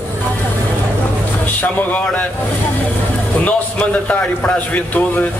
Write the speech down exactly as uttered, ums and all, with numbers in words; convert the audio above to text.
Chamo agora o nosso mandatário para a juventude.